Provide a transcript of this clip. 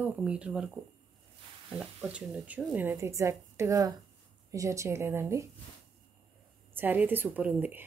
1 metre వరకు అలా వచ్చి ఉండొచ్చు. నేనైతే ఎగ్జాక్ట్గా మెజర్ చేయలేదండి. శారీ అయితే సూపర్ ఉంది.